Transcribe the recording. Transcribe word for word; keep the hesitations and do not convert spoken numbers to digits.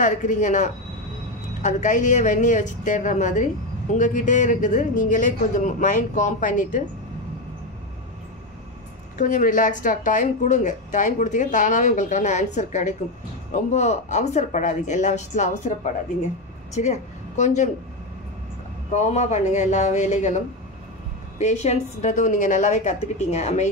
இருக்கிறீங்கன்னா அது கையிலேயே வெண்ணியை வச்சு தேடுற மாதிரி உங்ககிட்டே இருக்குது. நீங்களே கொஞ்சம் மைண்ட் காம் பண்ணிவிட்டு கொஞ்சம் ரிலாக்ஸ்டாக டைம் கொடுங்க. டைம் கொடுத்தீங்க தானாகவே உங்களுக்கான ஆன்சர் கிடைக்கும். ரொம்ப அவசரப்படாதீங்க, எல்லா விஷயத்துலையும் அவசரப்படாதீங்க, சரியா? கொஞ்சம் காமாக பண்ணுங்கள் எல்லா வேலைகளும். பேஷன்ஸ்ன்றதும் நீங்கள் நல்லாவே கற்றுக்கிட்டீங்க. அமைதி.